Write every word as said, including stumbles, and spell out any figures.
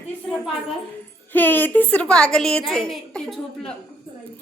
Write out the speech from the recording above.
तिसरं पागल. हे तिसरं पागल हेच आहे. नाही, ते झोपलं.